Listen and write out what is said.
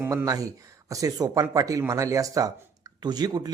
संबंध नाही असे सोपान पाटील म्हणाले असता तुझी कुठली?